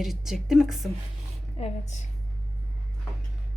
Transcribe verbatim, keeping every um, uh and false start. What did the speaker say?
Eritecek değil mi kızım? Evet.